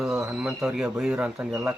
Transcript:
ಹನುಮಂತ ಅವ್ರಿಗೆ ಬೈದ್ರು ಅಂತಂದು ಎಲ್ಲ.